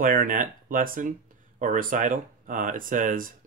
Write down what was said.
Clarinet lesson or recital. It says